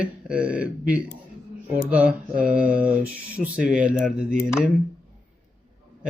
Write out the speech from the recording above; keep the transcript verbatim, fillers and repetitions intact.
E, bir orada e, şu seviyelerde diyelim.